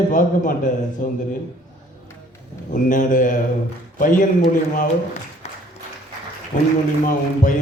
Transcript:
பார்க்க மாட்டேன் சௌந்தரி. உன்னுடைய பையன் மூலியமாகவும் உன் மூலியமாக உன் பையன்.